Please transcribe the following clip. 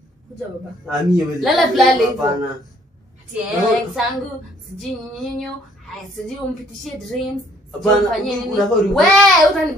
Kuja baba. Ah, mimi hawezi. Lala tulale hivyo. Hapana. Ati ex angu sijui nyinyo, sijui umpitishie dreams, sijui Hapana, umfanyie nini. unafaa Wewe utani.